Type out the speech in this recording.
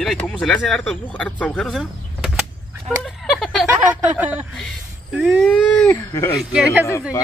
Mira, ¿y cómo se le hacen hartos agujeros, eh? ¿Querías enseñar?